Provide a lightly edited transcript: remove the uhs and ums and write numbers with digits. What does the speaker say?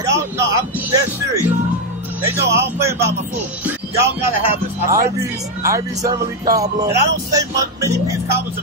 Y'all, no, I'm dead serious. They know I don't play about my food. Y'all gotta have this. Ivy's Heavenly Cobbler. And I don't say many peach cobblers.